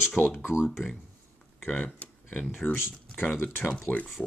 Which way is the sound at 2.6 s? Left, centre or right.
Left.